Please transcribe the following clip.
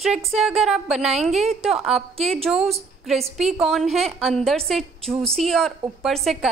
Trick से अगर आप बनाएंगे तो आपके जो क्रिस्पी कॉर्न है अंदर से जूसी और ऊपर से।